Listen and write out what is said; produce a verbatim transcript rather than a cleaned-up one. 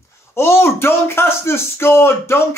Oh, Doncaster scored! Doncaster.